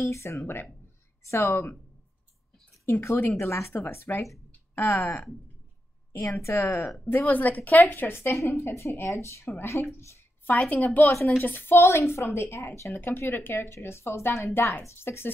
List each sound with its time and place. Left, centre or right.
0.0 s speech: left
2.8 s speech: left
6.2 s a woman's voice: left
7.2 s a woman's voice: left
9.9 s a sound: left
10.7 s a woman's voice: left